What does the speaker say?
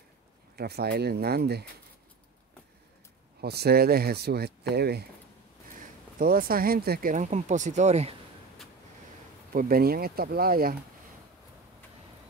Rafael Hernández, José de Jesús Esteve. Toda esa gente que eran compositores, pues venían a esta playa.